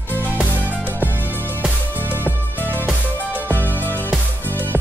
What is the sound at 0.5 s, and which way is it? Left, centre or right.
Music, right.